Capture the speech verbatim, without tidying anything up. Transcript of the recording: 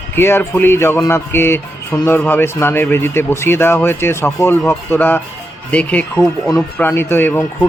Carefully জগন্নাথকে সুন্দরভাবে স্নানের বেদিতে বসিয়ে দেওয়া হয়েছে। সকল ভক্তরা দেখে খুব অনুপ্রাণিত এবং খুব।